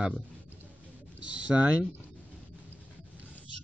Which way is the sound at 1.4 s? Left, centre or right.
Right.